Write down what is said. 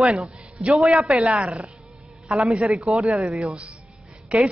Bueno, yo voy a apelar a la misericordia de Dios, que